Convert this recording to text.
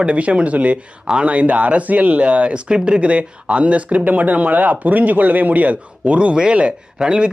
விஷயம் என்று சொல்லி. ஆனா இந்த அரசியல் ஸ்கிரிப்ட் இருக்குதே, அந்த ஸ்கிரிப்டை மட்டும் நம்மளால புரிஞ்சு கொள்ளவே முடியாது. ஒருவேளை ரணில்.